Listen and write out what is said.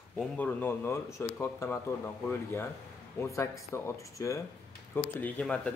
11.00 o'sha katta motordan qo'yilgan, 18 ta ot kuchi. Ko'pchilik 20 ta.